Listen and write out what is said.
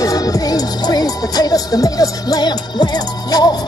Beans, greens, potatoes, tomatoes, lamb, ram, raw.